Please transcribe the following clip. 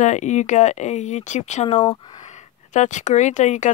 That you got a YouTube channel. That's great that you got.